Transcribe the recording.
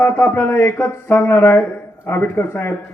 आता आपल्याला एकच सांगणार आहे आबिटकर साहेब.